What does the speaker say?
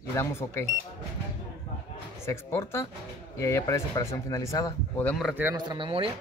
Y damos OK. Se exporta y ahí aparece operación finalizada. Podemos retirar nuestra memoria.